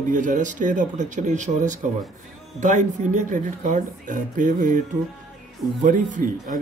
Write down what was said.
दिया जा रहा है। Stay the protection insurance cover. The Infinia credit card pay way to worry free.